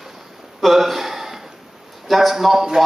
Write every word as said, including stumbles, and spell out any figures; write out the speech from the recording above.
But that's not why.